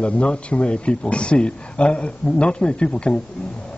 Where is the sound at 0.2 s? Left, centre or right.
Left.